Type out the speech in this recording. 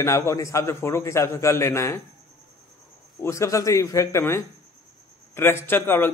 आपको अपने हिसाब से फोटो के हिसाब से कर लेना है। उसके बाद चलते इफेक्ट में टेक्सचर का।